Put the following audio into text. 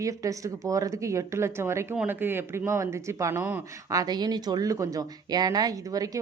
IVF டெஸ்ட்டுக்கு போகிறதுக்கு 8 லட்சம் வரைக்கும் உனக்கு எப்படிம்மா வந்துச்சு பணம்? அதையும் நீ சொல்லு கொஞ்சம். ஏன்னா இது வரைக்கும்.